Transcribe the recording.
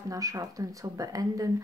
Partnerschaften zu beenden.